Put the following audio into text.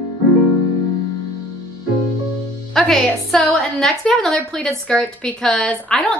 Okay, so next we have another pleated skirt because I don't